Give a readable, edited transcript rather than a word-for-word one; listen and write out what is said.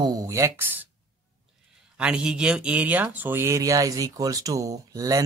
2x. And he gave area, so area is equals to length.